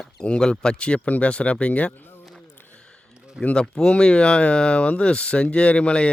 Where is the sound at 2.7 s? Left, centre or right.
Centre.